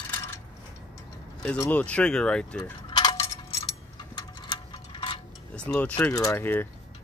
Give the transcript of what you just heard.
There's a little trigger right there. This little trigger right here.